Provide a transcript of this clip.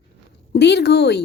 দীর্ঘই।